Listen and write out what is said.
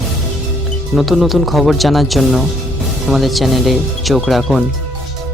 নতুন নতুন খবর জানার জন্য আমাদের চ্যানেলে চোখ রাখুন।